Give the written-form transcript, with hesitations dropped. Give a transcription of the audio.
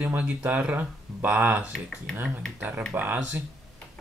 Uma guitarra base aqui, né? Uma guitarra base.